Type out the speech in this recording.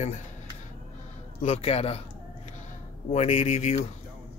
Look at a 180 view.